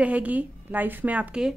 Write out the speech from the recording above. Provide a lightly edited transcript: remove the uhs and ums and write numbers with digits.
रहेगी लाइफ में आपके।